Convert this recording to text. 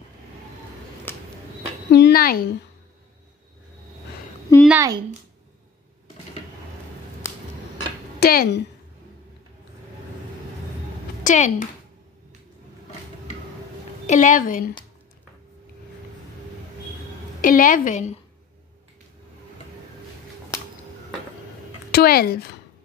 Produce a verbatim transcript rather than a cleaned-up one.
nine, nine, ten, ten, eleven, eleven, twelve.